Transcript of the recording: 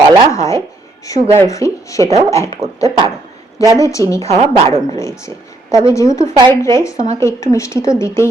বলা হয় sugar free, সেটাও অ্যাড করতে পারো যাদের চিনি খাওয়া বারণ রয়েছে। তবে যেহেতু ফ্রাইড রাইস, তোমাকে একটু মিষ্টি তো দিতেই।